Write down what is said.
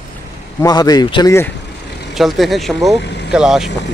महादेव। चलिए चलते हैं शंभो कैलाशपति।